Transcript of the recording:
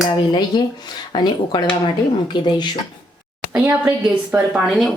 હલાવી લઈએ અને ઉકળવા માટે મૂકી દઈશું. અહીંયા આપણે ગેસ પર પાણીને